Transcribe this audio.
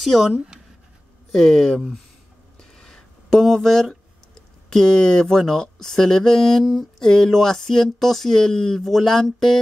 Podemos ver que, bueno, se le ven los asientos y el volante.